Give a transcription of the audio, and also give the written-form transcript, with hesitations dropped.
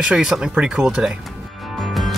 Show you something pretty cool today.